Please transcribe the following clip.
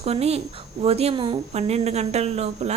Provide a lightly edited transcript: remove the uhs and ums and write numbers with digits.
కొని ఉదయము 12 గంటల లోపల.